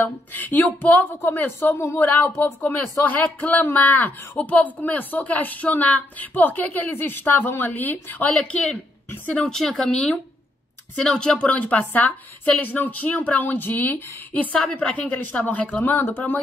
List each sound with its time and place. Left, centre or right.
0.0 s speech: left
9.5 s speech: centre; by 16.3 s left